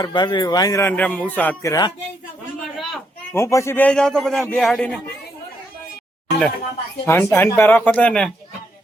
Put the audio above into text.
ભાભી વાંદરા ને એમ ઊંચો હાથ કરે. હા, હું પછી બે જાવ તો બધા બે હાડીને આન પર રાખો તો ને.